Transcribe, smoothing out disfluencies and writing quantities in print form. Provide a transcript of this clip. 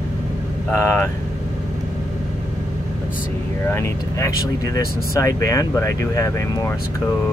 Let's see here. I need to actually do this in sideband, but I do have a Morse code.